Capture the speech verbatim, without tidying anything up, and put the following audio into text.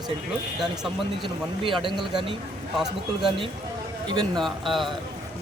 సెంట్లు. దానికి సంబంధించిన వన్ బి అడంగలు కానీ, పాస్బుక్లు కానీ, ఈవెన్.